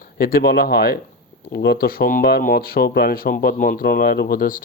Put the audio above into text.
এতে বলা হয়, গত সোমবার মৎস্য ও প্রাণী সম্পদ মন্ত্রণালয়ের উপদেষ্টা।